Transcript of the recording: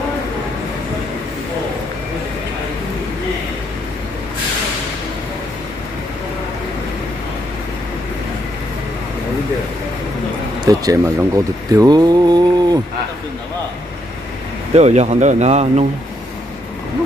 Tej tsev mas zoo nkauj tiag tiag. Tej zaum yog qhov ntawd na no.